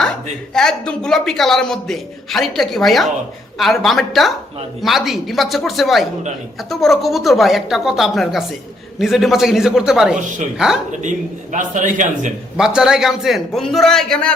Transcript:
জি। একদম গোলাপি কালারের মধ্যে। হাড়িটা কি ভাইয়া? নর। আর বামেরটা মাদি। মাদি। ডিম বাচ্চা করছে ভাই? Full running। এত বড় কবুতর ভাই, একটা কথা আপনার কাছে, নিজের ডিম বাচ্চা কি নিজে করতে পারে? অবশ্যই। হ্যাঁ, এটা ডিম বাচ্চা রেখে আনছেন। বাচ্চারাই গানছেন বন্ধুরা এখানে।